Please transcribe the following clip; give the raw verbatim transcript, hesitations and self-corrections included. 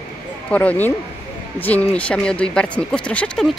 Poronin, Dzień Misia, Miodu i Bartników. Troszeczkę mi